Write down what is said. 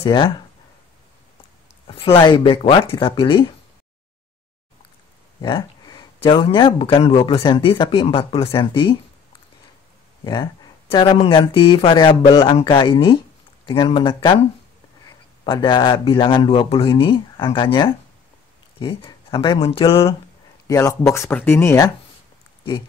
Ya. Fly backward kita pilih. Ya. Jauhnya bukan 20 cm tapi 40 cm. Ya. Cara mengganti variabel angka ini dengan menekan pada bilangan 20 ini angkanya. Oke, sampai muncul dialog box seperti ini ya. Oke.